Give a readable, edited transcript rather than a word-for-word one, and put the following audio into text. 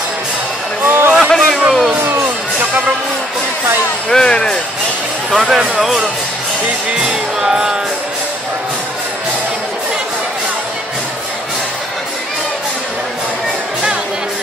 Oh, Haribol! Ciao Prabhu, come stai? Bene! Sono bene lavoro? Sì, ma...